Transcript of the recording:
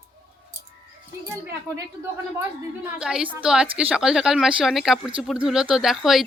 কি গেলবি এখন একটু দোকানে বস দিবি না। গাইস, তো আজকে সকাল সকাল মাসি অনেক কাপড় চোপড় ধুলো। তো দেখো এই।